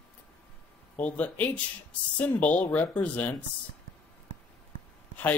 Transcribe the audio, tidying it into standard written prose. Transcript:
Well, the H symbol represents